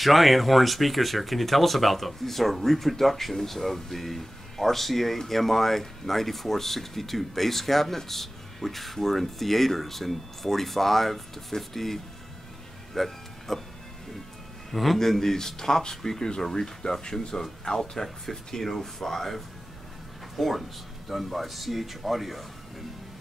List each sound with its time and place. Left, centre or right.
0.0 s speech: centre
12.9 s music: centre
14.7 s a man's voice: centre
15.0 s speech: centre